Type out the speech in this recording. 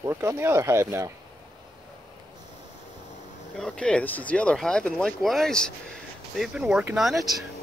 Work on the other hive now. Okay, this is the other hive, and likewise, they've been working on it.